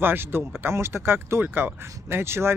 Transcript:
Ваш дом, потому что как только человек